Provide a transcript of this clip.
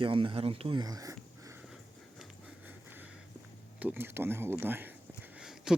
Я вам не гарантую, але тут ніхто не голодає. Тут.